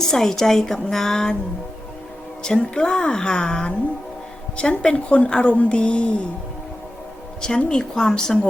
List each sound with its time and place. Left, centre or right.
0.1 s a woman's voice: centre
2.4 s a woman's voice: centre
7.4 s a woman's voice: centre